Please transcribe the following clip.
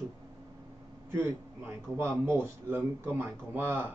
最หมายความว่า most เลิงก็หมายความว่า